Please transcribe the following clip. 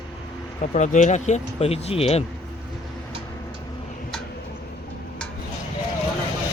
કપડાં ધોઈ નાખીએ, પછી જઈએ એમ.